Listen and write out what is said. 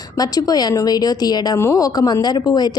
మర్చిపోయాను వీడియో తీయడము. ఒక మందార పువ్వు అయితే.